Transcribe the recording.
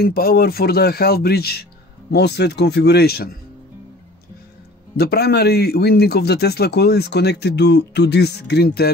Power for the Halfbridge MOSFET configuration. The primary winding of the Tesla coil is connected to this green